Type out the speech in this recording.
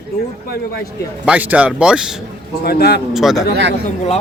দুধ পাইবে 22টা। 22টার বয়স? 6 দাঁত। 6 দাঁত।